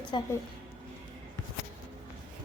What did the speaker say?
आहे.